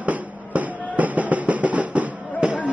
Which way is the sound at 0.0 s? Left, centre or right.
Right.